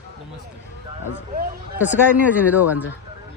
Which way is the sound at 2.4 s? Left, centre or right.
Centre.